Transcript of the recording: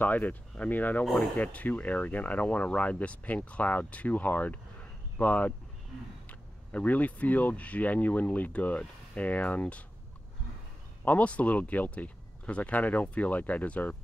Excited. I mean, I don't want to get too arrogant. I don't want to ride this pink cloud too hard, but I really feel genuinely good and almost a little guilty because I kind of don't feel like I deserve